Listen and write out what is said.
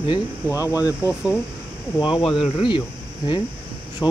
O agua de pozo o agua del río.